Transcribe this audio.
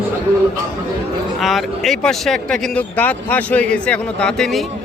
আর এই পাশে একটা কিন্তু দাঁত ফাঁস হয়ে গেছে, এখনো দাঁতে নি।